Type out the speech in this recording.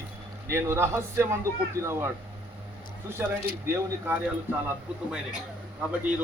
నేను రహస్యమందు పుట్టినవాడు. చూశారండి, దేవుని కార్యాలు చాలా అద్భుతమైనవి. కాబట్టి.